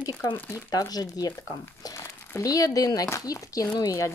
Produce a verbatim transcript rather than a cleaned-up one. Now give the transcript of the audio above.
И также деткам. Пледы, накидки, ну и